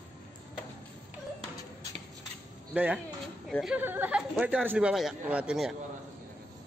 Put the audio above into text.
Udah ya? Ya. Oh, itu harus dibawa ya buat ini ya.